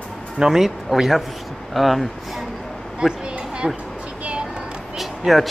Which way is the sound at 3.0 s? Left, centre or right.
Right.